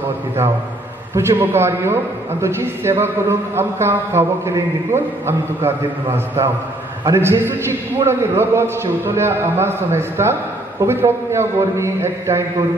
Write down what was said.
समर्पिता. तुजे मुखार येवन आनी तुजी सेवा करूंक आमकां फावो केलें देखून आमी तुका दिनवासता. आनी जेजूची कूड आनी रगत शेवटल्या आमा समेस्ता पवित्र आत्म्या वरवीं एकठांय करून.